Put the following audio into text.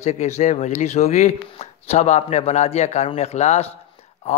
कैसे मजलिस होगी, सब आपने बना दिया कानून इखलास।